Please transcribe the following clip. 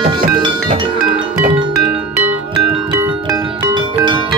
(no speech)